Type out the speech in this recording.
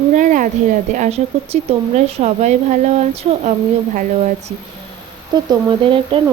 বন্ধুরা রাধে রাধে। আশা করছি তোমরা সবাই ভালো আছো, আমিও ভালো আছি। তো তোমাদের একটা